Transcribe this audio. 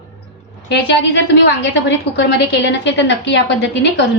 याच्या आधी जर तुम्ही वांग्याचं भरीत कुकरमध्ये केलं नसेल तर नक्की या पद्धतीने करून.